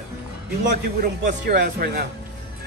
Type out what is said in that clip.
You're lucky we don't bust your ass right now.